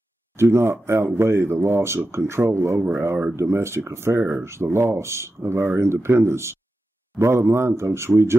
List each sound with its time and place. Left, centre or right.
0.4 s speech: right